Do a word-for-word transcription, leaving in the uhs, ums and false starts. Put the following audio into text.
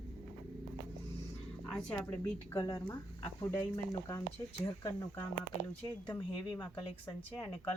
આ છે આપણે બીટ કલરમાં આખું ડાયમંડનું કામ છે, ઝરકનનું કામ આપેલું છે. એકદમ હેવીમાં કલેક્શન છે અને કલર.